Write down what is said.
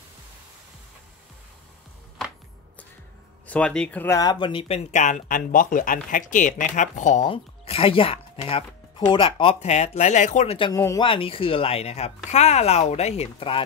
สวัสดีครับ วันนี้เป็นการ unbox หรือ unpackage นะครับของขยะนะครับ Product of Trash หลายๆ คนอาจจะงงว่าอันนี้คืออะไรนะครับ ถ้าเราได้เห็นตรา